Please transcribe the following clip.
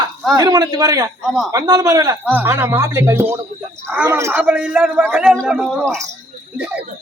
திருமணத்துக்கு வரீங்க. வந்தாலும் பரவாயில்ல, ஆனா மாப்பிள்ளை கை ஓட முடியாது. ஆமா, மாப்பிள்ளை இல்லாத கல்யாணம் வருவோம்.